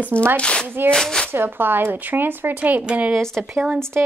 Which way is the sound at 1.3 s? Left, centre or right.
Right.